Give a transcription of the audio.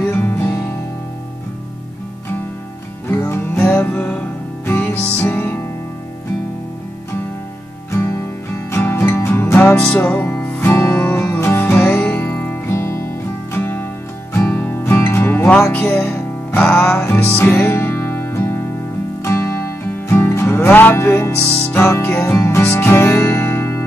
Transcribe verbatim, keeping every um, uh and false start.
Real me will never be seen. And I'm so full of hate. Why can't I escape? I've been stuck in this cage.